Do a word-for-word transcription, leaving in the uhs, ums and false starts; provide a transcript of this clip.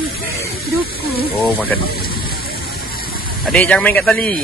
Duku. Oh, makan duku. Adik jangan main kat tali.